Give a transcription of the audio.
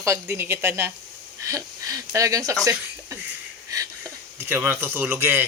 Pag dinikitan na. Talagang success. Di ka naman natutulog eh.